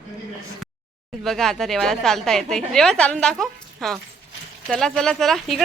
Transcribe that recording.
बघा, आता रेवाला चालता येते. रेवा, चालून दाखव. हां, चला चला चला इकडे.